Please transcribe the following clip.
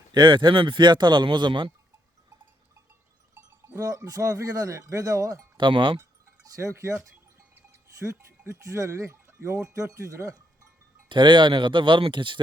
Evet, hemen bir fiyat alalım o zaman. Bura misafir geleni bedava, Tamam. sevkiyat, süt 350, yoğurt 400 lira. Tereyağı ne kadar? Var mı keçi?